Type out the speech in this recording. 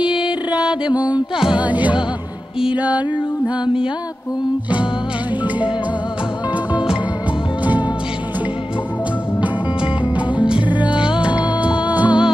Tierra de montaña y la luna me acompaña.